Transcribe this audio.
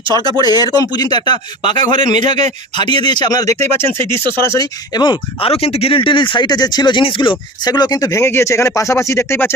চরকা পড়ে এরকম পর্যন্ত একটা পাকা ঘরের মেঝাকে ফাটিয়ে দিয়েছে। আপনারা দেখতেই পাচ্ছেন সেই দৃশ্য সরাসরি। এবং আরও কিন্তু গ্রিল টিরিল সাইডে যে ছিল জিনিসগুলো সেগুলো কিন্তু ভেঙে গিয়েছে। এখানে পাশাপাশি দেখতেই পাচ্ছেন।